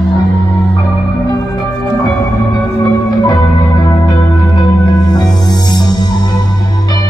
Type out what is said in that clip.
(no speech)